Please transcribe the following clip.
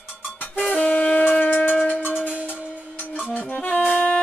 (no speech)